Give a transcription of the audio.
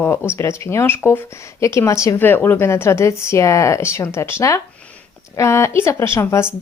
Uzbierać pieniążków, jakie macie Wy ulubione tradycje świąteczne. I zapraszam Was.